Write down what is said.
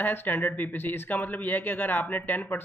है standard PPC. इसका मतलब यह है कि अगर आपने 10%